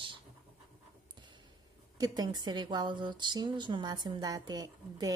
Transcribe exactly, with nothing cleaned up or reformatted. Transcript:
Que tem que ser igual aos outros símbolos, no máximo dá até dez.